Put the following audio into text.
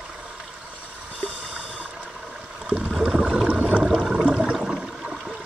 (no speech)